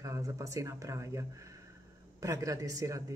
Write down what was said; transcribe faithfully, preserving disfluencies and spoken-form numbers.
Casa, passei na praia para agradecer a Deus.